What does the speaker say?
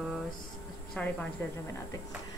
5.5 गज़ में बनाते।